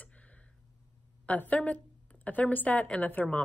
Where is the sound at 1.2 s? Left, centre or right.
Left.